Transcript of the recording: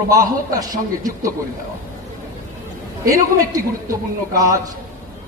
প্রবাহ তার সঙ্গে যুক্ত করে দেওয়া, এরকম একটি গুরুত্বপূর্ণ কাজ।